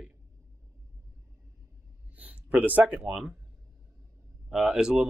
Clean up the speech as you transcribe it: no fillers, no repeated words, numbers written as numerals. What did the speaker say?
For the second one, is a little